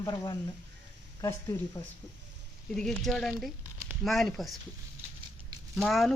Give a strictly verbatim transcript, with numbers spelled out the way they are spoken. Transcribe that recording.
Number one కస్తూరి పసుపు. ఇది ఇది చూడండి, మాని పసుపు, మాను.